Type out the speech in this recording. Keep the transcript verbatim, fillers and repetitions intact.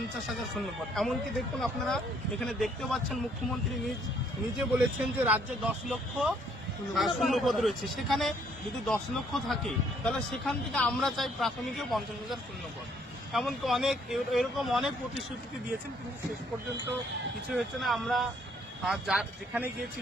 পঞ্চাশ হাজার শূন্যপদ। এমনকি দেখুন, আপনারা এখানে দেখতে পাচ্ছেন, মুখ্যমন্ত্রী নিজ নিজে বলেছেন যে রাজ্যে দশ লক্ষ শূন্যপদ রয়েছে। সেখানে যদি দশ লক্ষ থাকে, তাহলে সেখান থেকে আমরা চাই প্রাথমিকে পঞ্চাশ হাজার শূন্যপদ। এমনকি অনেক এ- এরকম অনেক প্রতিশ্রুতি দিয়েছেন, কিন্তু শেষ পর্যন্ত কিছু হচ্ছে না। আমরা আর যা যেখানে গিয়েছি।